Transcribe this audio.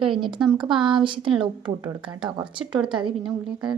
കഴിഞ്ഞിട്ട് നമുക്ക് ആവശ്യത്തിനുള്ള ഉപ്പ് ഇട്ട് കൊടുക്കാം കേട്ടോ. കുറച്ച് ഇട്ട് കൊടുത്താൽ മതി. പിന്നെ ഉള്ളിയൊക്കെ.